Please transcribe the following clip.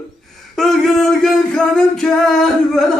Ilgın ılgın kanım Kerbela.